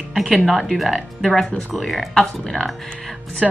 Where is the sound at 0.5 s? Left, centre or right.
Centre.